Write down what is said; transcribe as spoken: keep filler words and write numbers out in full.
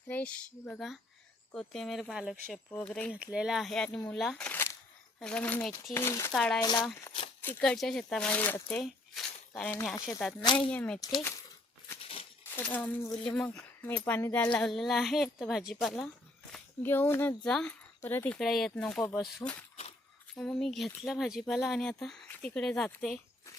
Fresh बघा कोथिंबीर, पालक, शेपू वगैरे घेतलेला आहे. आणि मुला आता मी मेथी काढायला तिकडच्या शेतामध्ये जाते, कारण ह्या शेतात नाही आहे मेथी. तर मी बोलली, मग मी पाणी द्यायला लावलेलं आहे, तर भाजीपाला घेऊनच जा, परत इकडे येत नको बसू. मग मी घेतला भाजीपाला आणि आता तिकडे जाते.